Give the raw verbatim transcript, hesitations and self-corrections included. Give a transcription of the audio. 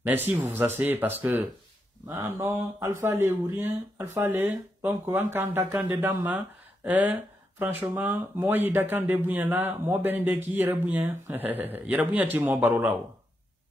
Mais si vous vous asseyez parce que, ah non, Alpha le ou rien, Alpha le, donc an kan dakan de damma, eh, franchement, moi yi dakan de bunya la, moi beni de ki yɛrɛ bunya, yɛrɛ bunya ti mo baro la o.